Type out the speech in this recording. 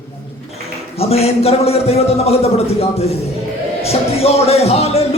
ആമേൻ. കരങ്ങൾ ഉയർത്തി ദൈവത്തെ മഹത്വപ്പെടുത്തിയാട്ടെ ശക്തിയോടെ. ഹല്ലേലൂയ.